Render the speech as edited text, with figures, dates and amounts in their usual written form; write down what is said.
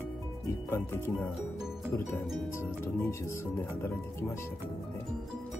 一般的なフルタイムでずっと二十数年働いてきましたけどね。